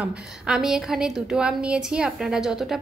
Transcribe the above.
আমি এখানে দুটো আম নিয়েছি, আপনারা যতটা